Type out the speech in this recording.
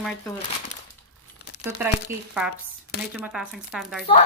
To try cake pops. Medyo mataas ang standard.